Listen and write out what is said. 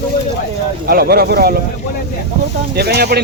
હાલો, બરોબર, હાલો. એક અહીંયા પડી.